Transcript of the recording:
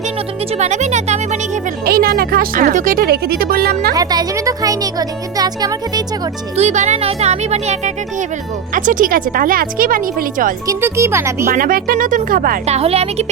নতুন কিছু বানাবি না তো আমি বানিয়ে খেয়ে ফেলবো। এই না না, খাস না। আমি তোকে এটা রেখে দিতে বললাম না? হ্যাঁ, তাই জন্য তো খাইনি কদিন, কিন্তু আজকে আমার খেতে ইচ্ছা করছে। তুই বানা, নয়তো আমি বানিয়ে একা একা খেয়ে ফেলবো। আচ্ছা ঠিক আছে, তাহলে আজকেই বানিয়ে ফেলি চল। কিন্তু কি বানাবি? বানাবো একটা নতুন খাবার। তাহলে আমি কি